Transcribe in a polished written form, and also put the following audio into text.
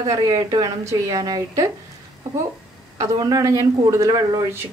കറിയായിട്ട് വേണം ചെയ്യാനായിട്ട്. അപ്പോൾ അതുകൊണ്ടാണ് ഞാൻ കൂടുതൽ വെള്ളം ഒഴിച്ചിട്ട്.